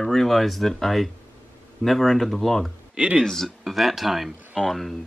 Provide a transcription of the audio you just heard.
I realized that I never ended the vlog. It is that time on